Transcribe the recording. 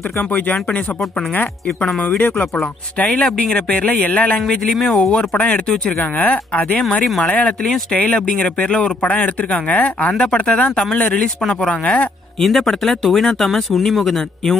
கொடுத்துருக்கேன், போய் ஜாயின் பண்ணி சப்போர்ட் பண்ணுங்க. இப்போ நம்ம வீடியோக்குள்ள போலாம். ஸ்டைல் அப்படிங்கிற பேர்ல எல்லா லாங்குவேஜ்லயுமே ஒவ்வொரு படம் எடுத்து வச்சிருக்காங்க. அதே மாதிரி மலையாளத்திலயும் ஸ்டைல் அப்படிங்கிற பேர்ல ஒரு படம் எடுத்திருக்காங்க. அந்த படத்தை தான் தமிழ்ல ரிலீஸ் பண்ண போறாங்க. இந்த படத்துல டொவினோ தாமஸ், உன்னி முகுந்தன் இவங்க